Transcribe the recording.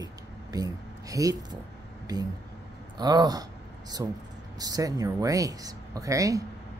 Being hateful, being, oh, so set in your ways, okay?